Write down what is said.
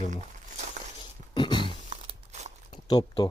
Тобто.